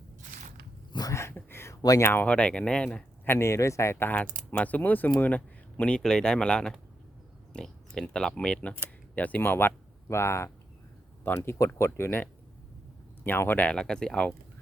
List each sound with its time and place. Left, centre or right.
1.1 s a sound: left
1.7 s speech: left
2.0 s speech: left
3.2 s speech: left
3.9 s speech: left
13.2 s speech: left
13.7 s speech: centre